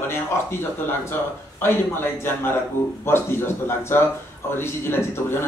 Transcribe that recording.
भने अस्ति जस्तो लाग्छ, अहिले मलाई ज्यानमाराको बस्ती जस्तो लाग्छ। अब ऋषिजीलाई चित्त बुझेन।